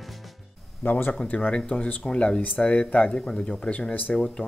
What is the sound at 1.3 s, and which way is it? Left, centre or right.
Speech, left.